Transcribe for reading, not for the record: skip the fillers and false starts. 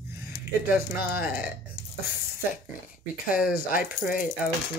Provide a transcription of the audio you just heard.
It does not affect me because I pray every